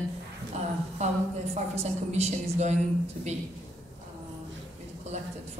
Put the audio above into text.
How the 5% commission is going to be collected.